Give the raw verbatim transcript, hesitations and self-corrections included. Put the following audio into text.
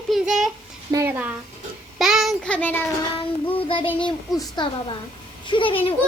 Hepinize merhaba. Ben kameraman, bu da benim usta babam. Şu da benim.